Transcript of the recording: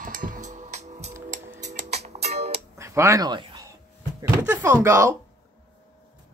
Finally. Where'd the phone go?